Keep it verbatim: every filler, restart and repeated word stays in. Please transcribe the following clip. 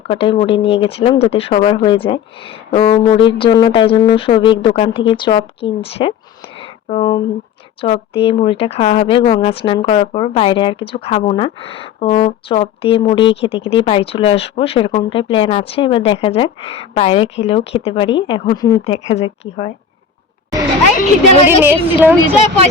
কটাই মুড়ি নিয়ে গেছিলাম যাতে সবার হয়ে যায়। তো মুড়ির জন্য তাই জন্য সৌভিক দোকান থেকে চপ কিনছে। তো চপ দিয়ে মুড়িটা খাওয়া হবে গঙ্গা স্নান করার পর, বাইরে আর কিছু খাবো না। তো চপ দিয়ে মুড়ি খেতে খেতেই বাড়ি চলে আসবো, সেরকমটাই প্ল্যান আছে। এবার দেখা যাক, বাইরে খেলেও খেতে পারি, এখন দেখা যাক কি হয়। মুড়ি নিয়ে এসেছিলাম।